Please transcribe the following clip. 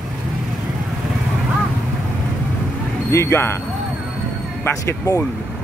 Liga Basketball.